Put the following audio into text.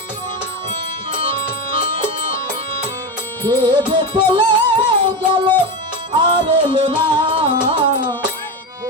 সে যে চলে গেল আর এলো না।